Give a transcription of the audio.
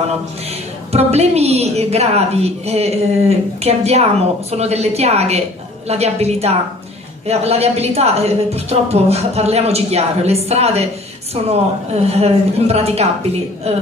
Problemi gravi che abbiamo sono delle piaghe, la viabilità. La viabilità, purtroppo, parliamoci chiaro, le strade sono impraticabili.